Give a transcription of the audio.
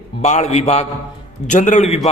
બાળ વિભાગ, જનરલ વિભાગ.